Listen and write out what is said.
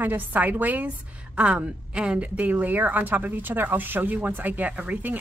Kind of sideways, and they layer on top of each other. I'll show you once I get everything.